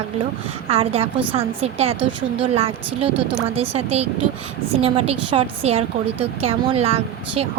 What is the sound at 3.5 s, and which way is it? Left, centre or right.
A woman's voice, right.